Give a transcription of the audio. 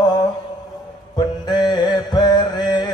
Bende.